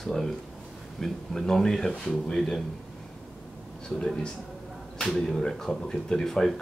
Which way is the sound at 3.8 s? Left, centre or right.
Centre.